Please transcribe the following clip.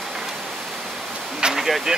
We got dinner.